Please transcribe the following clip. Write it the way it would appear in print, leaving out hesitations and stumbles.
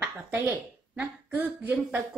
បក្សដទៃទេណា គឺយើងទៅ។